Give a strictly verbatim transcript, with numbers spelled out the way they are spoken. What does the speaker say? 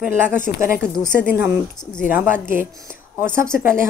फिर अल्लाह का शुक्र है कि दूसरे दिन हम वज़ीराबाद गए और सबसे पहले।